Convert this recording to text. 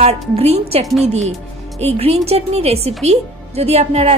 আর green চাটনি দিয়ে। এই green চাটনি recipe যদি আপনারা